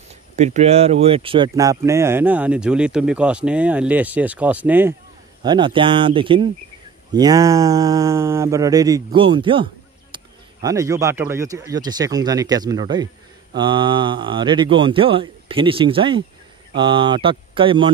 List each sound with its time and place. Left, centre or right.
0.1 s speech: right; by 4.9 s centre
5.4 s speech: centre